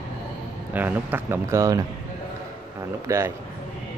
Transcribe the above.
Nút tắt động cơ nè, nút đề.